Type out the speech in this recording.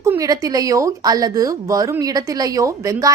இடத்திலேயோ அல்லது வரும் இடத்திலேயோ வெங்காய.